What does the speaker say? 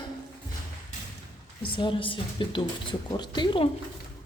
Зараз я піду в цю квартиру.